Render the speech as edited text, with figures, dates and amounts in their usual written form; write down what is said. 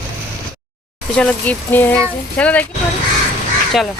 তো চলো গিফট নিয়ে হয়েছে, চলো দেখি, চলো।